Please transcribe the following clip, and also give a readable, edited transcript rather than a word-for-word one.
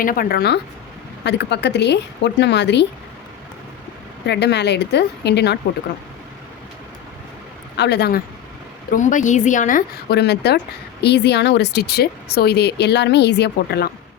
என்ன பண்ணுறோன்னா அதுக்கு பக்கத்துலேயே ஒட்டின மாதிரி த்ரெட்டை மேலே எடுத்து எண்டு not போட்டுக்கிறோம். அவ்வளோதாங்க. ரொம்ப ஈஸியான ஒரு மெத்தட், ஈஸியான ஒரு ஸ்டிச்சு. ஸோ இது எல்லாருமே ஈஸியாக போட்டுடலாம்.